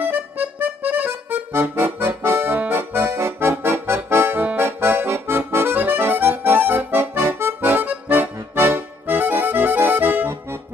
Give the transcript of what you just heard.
(no speech)